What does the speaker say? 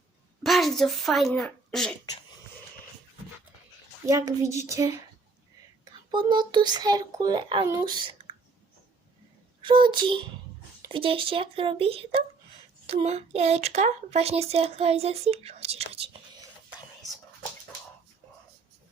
Bardzo fajna rzecz. Jak widzicie, Camponotus herculeanus rodzi. Widzieliście, jak robi się to? Tu ma jajeczka właśnie z tej aktualizacji. Rodzi, rodzi. Dajmy jej spokój, bo.